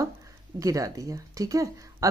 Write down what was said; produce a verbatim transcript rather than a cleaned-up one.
गिरा दिया, ठीक है। अब।